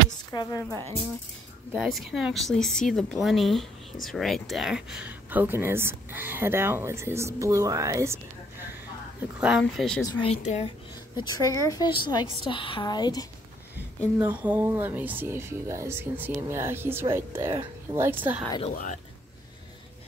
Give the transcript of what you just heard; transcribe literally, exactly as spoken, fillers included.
Scrubber, but anyway, you guys can actually see the blenny. He's right there, poking his head out with his blue eyes. The clownfish is right there. The triggerfish likes to hide in the hole. Let me see if you guys can see him. Yeah, he's right there. He likes to hide a lot.